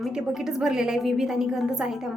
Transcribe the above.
मी ते बकेटच भरलेलं आहे, विविध आणि गंधच आहे त्यामध्ये.